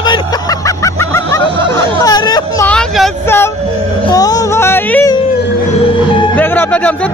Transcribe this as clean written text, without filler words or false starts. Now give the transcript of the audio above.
अरे माँ कसम, ओ भाई देख रहे हो अपना जमशेद।